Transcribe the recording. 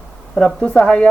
ರಫ್ತು ಸಹಾಯ.